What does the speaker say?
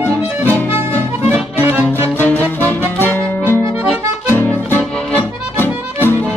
(no speech)